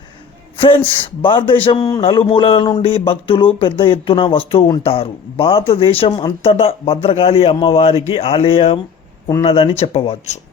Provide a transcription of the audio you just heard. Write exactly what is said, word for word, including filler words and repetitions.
Friends, భారతదేశం నలుమూలల నుండి భక్తులు పెద్ద ఎత్తున వస్తూ ఉంటారు. భారతదేశం అంతటా భద్రకాళి అమ్మవారికి ఆలయం ఉన్నదని చెప్పవచ్చు.